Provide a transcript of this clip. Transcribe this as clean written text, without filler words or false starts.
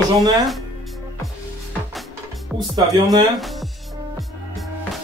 Ułożone, ustawione.